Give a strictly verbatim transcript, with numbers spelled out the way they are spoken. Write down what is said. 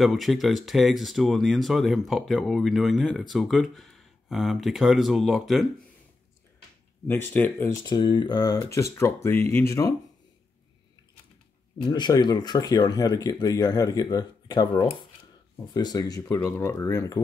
Double check those tags are still on the inside. They haven't popped out while we've been doing that. That's all good. Um, decoder's all locked in. Next step is to uh, just drop the engine on. I'm going to show you a little trick here on how to get the uh, how to get the cover off. Well, first thing is you put it on the right way around, of course.